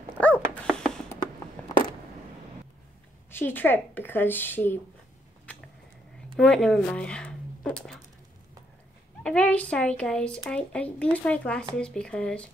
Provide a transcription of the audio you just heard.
Oh! She tripped because she... You know what? Never mind. I'm very sorry, guys. I lose my glasses because...